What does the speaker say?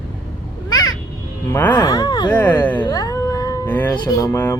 মা। হ্যাঁ সোনা মা।